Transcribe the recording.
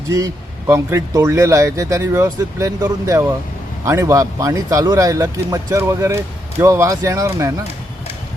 जी concrete तोडलेलं आहे ते त्यांनी व्यवस्थित प्लेन करून द्यावं आणि पाणी चालू राहिलं की मच्छर वगैरे किंवा वास येणार नाही ना.